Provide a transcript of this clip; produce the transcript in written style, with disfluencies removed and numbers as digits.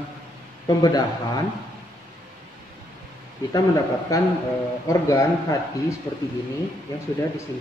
Pembedahan, kita mendapatkan organ hati seperti ini yang sudah disimpan.